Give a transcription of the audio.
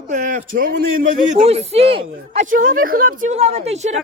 Чого вони інвалідами Усі! стали? А чого ви хлопців ловите і черепахи?